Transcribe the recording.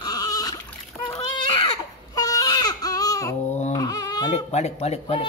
Pun, balik, balik, balik, balik.